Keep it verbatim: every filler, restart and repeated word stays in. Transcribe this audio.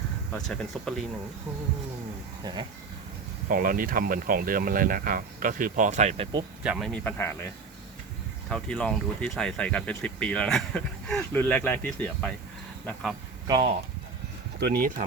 เราใช้เป็นซุปเปอร์ลีหนึ่ง เห็นไหม ของเรานี่ทำเหมือนของเดิมมันเลยนะครับ ก็คือพอใส่ไปปุ๊บจะไม่มีปัญหาเลย เท่าที่ลองดูที่ใส่ใส่กันเป็น สิบ ปีแล้วนะ รุ่นแรก ๆที่เสียไปนะครับ ก็ ตัวนี้สาม